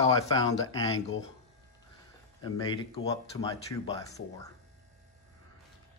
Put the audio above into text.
How I found the angle and made it go up to my 2x4.